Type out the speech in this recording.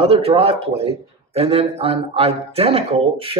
Another drive plate, and then an identical